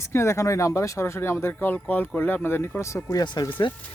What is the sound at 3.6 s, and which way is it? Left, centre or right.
Speech, left.